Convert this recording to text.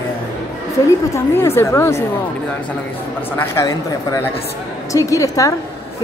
Felipe también es el próximo. Felipe también es lo que es un personaje adentro y afuera de la casa. Che, ¿quiere estar?